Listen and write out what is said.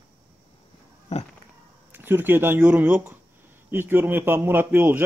Türkiye'den yorum yok. İlk yorum yapan Murat Bey olacak.